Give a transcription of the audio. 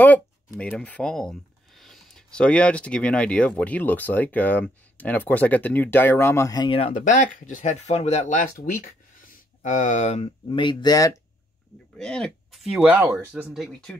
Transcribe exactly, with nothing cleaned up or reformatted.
Oh, made him fall. So yeah, just to give you an idea of what he looks like. Um, and of course, I got the new diorama hanging out in the back. I just had fun with that last week. Um, made that in a few hours. It doesn't take me too